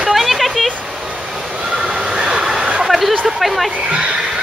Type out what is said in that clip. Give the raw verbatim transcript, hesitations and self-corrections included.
Стой, не катись! Папа бежит, чтобы поймать.